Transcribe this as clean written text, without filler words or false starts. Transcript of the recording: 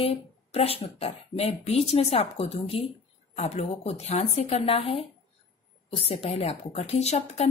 प्रश्न उत्तर मैं बीच में से आपको दूंगी, आप लोगों को ध्यान से करना है। उससे पहले आपको कठिन शब्द करना।